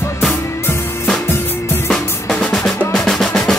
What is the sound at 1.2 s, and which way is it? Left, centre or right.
Music, left.